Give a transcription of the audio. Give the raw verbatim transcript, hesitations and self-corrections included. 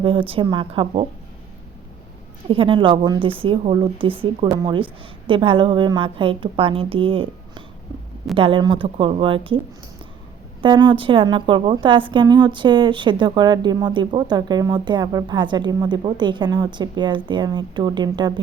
হচ্ছে মাখাবো। এখানে লবণ দিছি, হলুদ দিছি, গুঁড়ামরিচ দিয়ে ভালোভাবে মাখাই, একটু পানি দিয়ে ডালের মতো করব আর কি। দেন হচ্ছে রান্না করব। তো আজকে আমি হচ্ছে সেদ্ধ করা ডিমও দিব তরকারির মধ্যে, আবার ভাজা ডিমও দিব। তো এখানে হচ্ছে পেঁয়াজ দিয়ে আমি একটু ডিমটা।